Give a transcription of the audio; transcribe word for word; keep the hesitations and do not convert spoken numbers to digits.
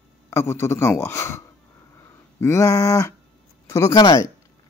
あ、これ届かんわ。うわー、届かない。